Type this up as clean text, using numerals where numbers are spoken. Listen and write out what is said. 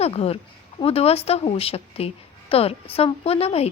घर उद्ध्वस्त होऊ शकते. तर संपूर्ण माहिती.